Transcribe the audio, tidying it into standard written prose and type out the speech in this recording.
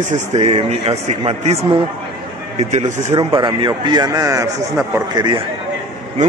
Astigmatismo y te los hicieron para miopía, nada, pues es una porquería.